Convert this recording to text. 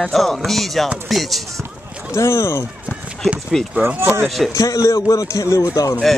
I don't need y'all bitches. Damn. Hit this bitch, bro. Fuck that shit. Can't live with them, can't live without them.